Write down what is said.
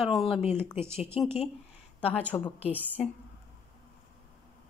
Onunla birlikte çekin ki daha çabuk geçsin.